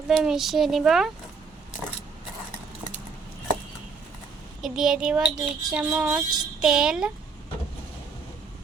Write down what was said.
মিশিয়ে নিব। দিয়ে দিব 2 চামচ তেল।